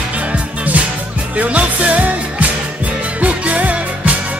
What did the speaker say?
Eu não sei por quê.